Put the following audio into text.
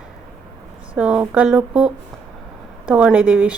So ಕಲ್ಲುಪ್ಪು ತೊಗೊಂಡಿದ್ದೀವಿ.